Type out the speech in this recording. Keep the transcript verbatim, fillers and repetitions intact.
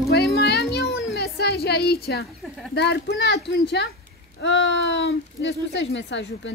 Păi mai am eu un mesaj aici, dar până atunci uh, le spusese mesajul pentru.